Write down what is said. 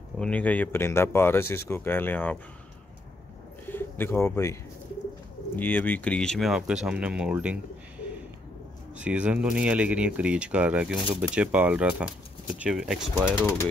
उन्हीं का ये परिंदा पारस, इसको कह लें आप। दिखाओ भाई, ये अभी क्रीच में आपके सामने मोल्डिंग सीज़न तो नहीं है, लेकिन ये क्रीच कर रहा है क्योंकि बच्चे पाल रहा था, बच्चे एक्सपायर हो गए।